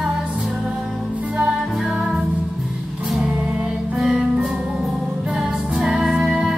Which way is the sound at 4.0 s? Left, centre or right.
Centre.